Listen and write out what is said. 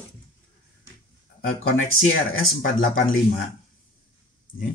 Koneksi RS485.